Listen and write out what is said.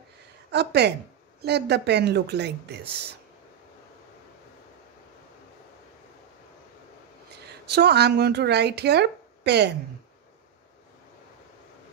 A pen. Let the pen look like this. So I'm going to write here pen.